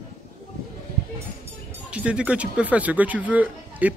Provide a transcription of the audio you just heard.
Tu te dis que tu peux faire ce que tu veux et